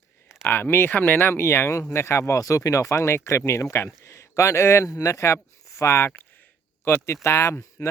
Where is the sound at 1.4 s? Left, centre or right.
Left.